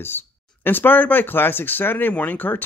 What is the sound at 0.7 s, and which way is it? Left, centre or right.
Speech, left.